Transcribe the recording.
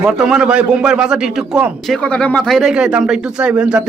বর্তমানে ভাই বোম্বাইয়ের বাজারটা একটু কম, সে কথাটা মাথায় রেখে দামটা একটু চাইবেন যাতে।